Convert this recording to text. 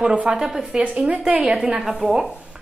Απορροφάται απευθείας, είναι τέλεια, την αγαπώ.